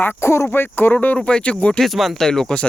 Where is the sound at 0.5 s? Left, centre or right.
Left.